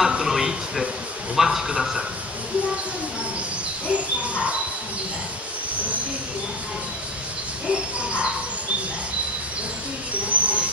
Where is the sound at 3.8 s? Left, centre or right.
Right.